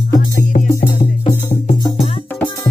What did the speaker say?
हाँ, लगी रही है।